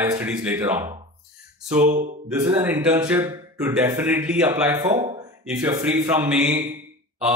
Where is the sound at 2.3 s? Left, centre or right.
Centre.